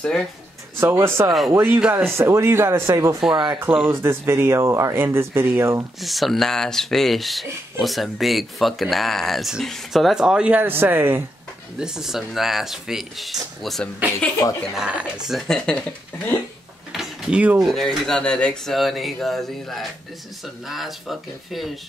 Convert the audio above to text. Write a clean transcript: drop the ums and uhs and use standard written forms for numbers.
Sir. So what's up? What do you got to say? What do you got to say before I close this video or end this video? This is some nice fish with some big fucking eyes. So that's all you had to say. This is some nice fish with some big fucking eyes. You. So there he's on that XO and he goes, he's like, this is some nice fucking fish.